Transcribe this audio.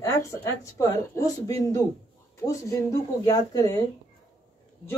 X अक्ष पर उस बिंदु को ज्ञात करें। जो।